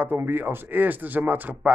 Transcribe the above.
Om wie als eerste zijn maatschappij.